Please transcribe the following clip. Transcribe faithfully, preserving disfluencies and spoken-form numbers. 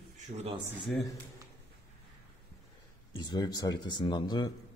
Şuradan size İzoips haritasından da.